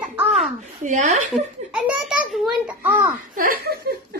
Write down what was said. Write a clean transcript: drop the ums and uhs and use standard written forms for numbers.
Off. Yeah? And it just went off.